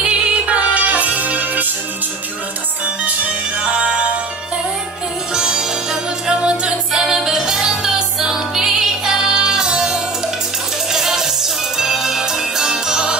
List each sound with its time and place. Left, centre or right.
0.0 s music: right
3.0 s music: right
5.3 s music: centre